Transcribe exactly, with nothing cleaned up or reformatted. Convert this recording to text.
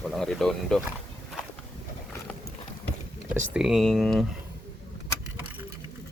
Walang redondo. Testing.